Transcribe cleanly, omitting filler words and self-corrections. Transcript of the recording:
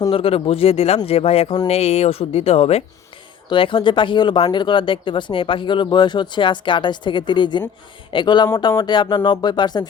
সুন্দর করে বুঝিয়ে দিলাম যে ভাই এখন এই এই ওষুধ দিতে হবে। তো এখন যে পাখিগুলো বান্ডিল করা দেখতে পাচ্ছেন, এই পাখিগুলোর বয়স হচ্ছে আজকে 28 থেকে 30 দিন। এগুলো মোটামুটি আপনার 90%